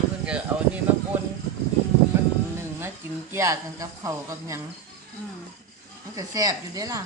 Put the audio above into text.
เพิ่นก็เอานี่มาป่น มานึ่งมากินเกี้ยกันกับข้าวกับหยัง มันก็แซ่บอยู่เด้ล่ะ